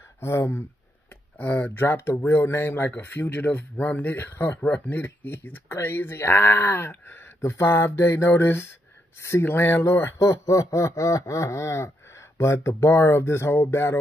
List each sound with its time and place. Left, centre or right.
0.2 s speech: left
1.4 s speech: left